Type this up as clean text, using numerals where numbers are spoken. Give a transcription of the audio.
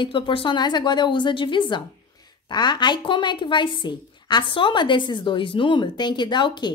Proporcionais, agora eu uso a divisão, tá? Aí, como é que vai ser? A soma desses dois números tem que dar o quê?